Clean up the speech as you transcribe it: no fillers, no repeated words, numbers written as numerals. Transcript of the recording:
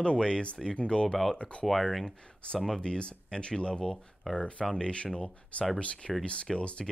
The ways that you can go about acquiring some of these entry-level or foundational cybersecurity skills to get.